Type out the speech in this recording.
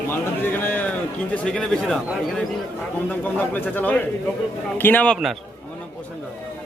মালটাতে যেখানে কিনছে সেখানে বেশি দাম, এখানে কম দাম কম দাম করে চেঁচাল হবে। কি নাম আপনার? আমার নাম প্রসেন রায়।